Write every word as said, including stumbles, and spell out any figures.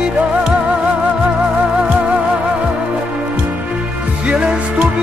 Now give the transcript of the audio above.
Si él estuviera.